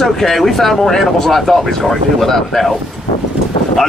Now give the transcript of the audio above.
Okay, we found more animals than I thought we was going to, without a doubt.